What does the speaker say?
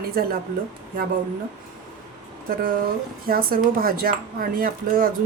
झालं आपलं ह्या बाउलनं. तर ह्या सर्व भाज्या आणि आपलं अजून.